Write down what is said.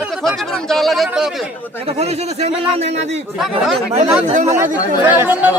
ক্ষতিপূরণ যা লাগে তা দে।